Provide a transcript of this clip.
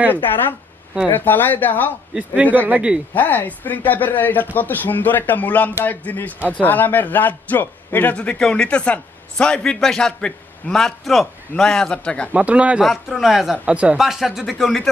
একটা আরাম। ফালাই দেখাও। স্প্রিং করে নাকি? হ্যাঁ, স্প্রিং টাইপের। এটা কত সুন্দর একটা মুলামদায়ক জিনিস, আরামের রাজ্য। এটা যদি কেউ নিতে চান 6 feet by 7 fit মাত্র 9000 টাকা। মাত্র 9000? মাত্র 9000। আচ্ছা, 5-7 যদি কেউ নিতে।